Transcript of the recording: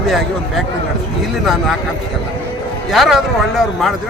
ಆಗಿ ಒಂದು ಫ್ಯಾಕ್ಟ್ರಿ ನಡೆಸಿ. ಇಲ್ಲಿ ನಾನು ಆಕಾಂಕ್ಷಿ ಅಲ್ಲ. ಯಾರಾದರೂ ಒಳ್ಳೆಯವ್ರು ಮಾಡಿದ್ರೆ.